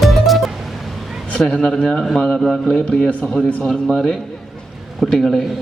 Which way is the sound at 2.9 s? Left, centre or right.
Left.